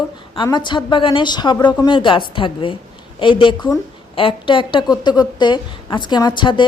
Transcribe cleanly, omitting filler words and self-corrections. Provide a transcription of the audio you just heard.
আমার ছাদ বাগানে সব রকমের গাছ থাকবে। এই দেখুন, একটা একটা করতে করতে আজকে আমার ছাদে।